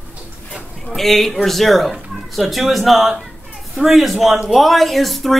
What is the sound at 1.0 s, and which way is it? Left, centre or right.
Speech, centre.